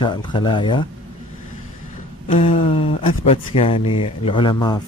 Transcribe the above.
الخلايا. أثبت يعني العلماء.